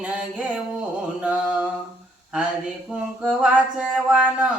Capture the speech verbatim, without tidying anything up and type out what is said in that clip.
घेऊन, हळदी कुंकवाचे वाण.